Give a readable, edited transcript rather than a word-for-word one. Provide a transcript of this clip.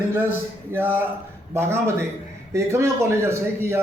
गडहिंग्लज या भागामध्ये एकमेव कॉलेज असे की या.